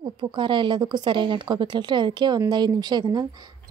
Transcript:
ಉಪ್ಪು ಖಾರ ಎಲ್ಲದಕ್ಕೂ ಸರಿಯಾಗಿ ಅಂಟ್ಕೋಬೇಕಲ್ರಿ, ಅದಕ್ಕೆ ಒಂದು 5 ನಿಮಿಷ ಇದನ್ನು.